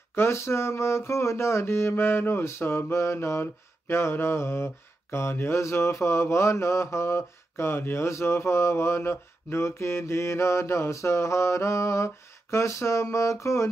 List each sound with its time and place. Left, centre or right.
0.1 s mantra: left